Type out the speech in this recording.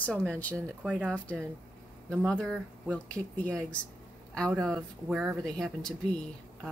Also mentioned that quite often the mother will kick the eggs out of wherever they happen to be.